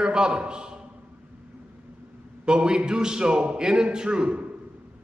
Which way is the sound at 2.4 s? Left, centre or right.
Right.